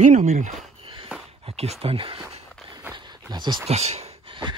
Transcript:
Miren, aquí están las estas.